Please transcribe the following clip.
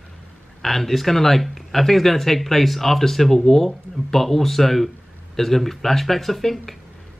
And it's gonna like, I think it's gonna take place after Civil War, but also there's gonna be flashbacks, I think.